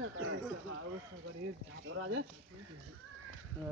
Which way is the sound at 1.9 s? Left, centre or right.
Right.